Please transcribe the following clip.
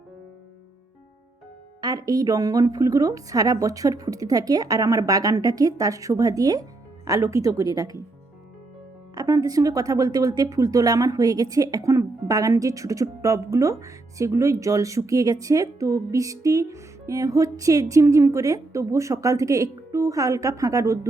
আর এই রঙ্গন ফুলগুলো সারা বছর ফুটতে থাকে আর আমার বাগানটাকে তার শোভা দিয়ে আলোকিত করে রাখে। আপনাদের সঙ্গে কথা বলতে বলতে ফুল তোলা আমার হয়ে গেছে। এখন বাগানে যে ছোটো ছোটো টবগুলো সেগুলোই জল শুকিয়ে গেছে। তো বৃষ্টি হচ্ছে ঝিমঝিম করে, তবুও সকাল থেকে একটু হালকা ফাঁকা রোদ্দুর।